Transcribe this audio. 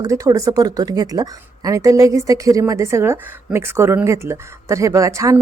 अगदी थोडंसं परतून घेतलं आणि ते लगेच त्या खिरीमध्ये सगळं मिक्स करून घेतलं. तर हे बघा, छान.